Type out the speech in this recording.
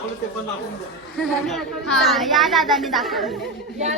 हा, या दादानी दाखवलं.